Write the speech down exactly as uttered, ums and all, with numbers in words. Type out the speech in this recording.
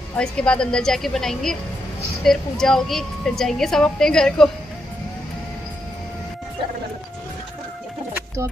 और इसके बाद अंदर जाके बनाएंगे, फिर पूजा होगी, फिर जाएंगे सब अपने घर को। तो अब।